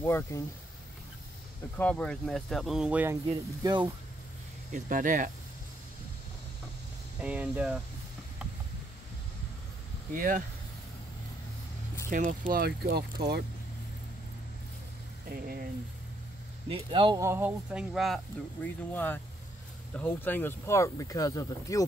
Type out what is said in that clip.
Working. The carburetor's messed up. The only way I can get it to go is by that. And yeah, camouflage golf cart. And the whole thing right. The reason why the whole thing was parked because of the fuel.